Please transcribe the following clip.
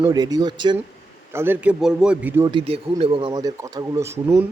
Ready হচ্ছেন, তাদেরকে বলবো ভিডিওটি দেখুন এবং আমাদের কথাগুলো শুনুন।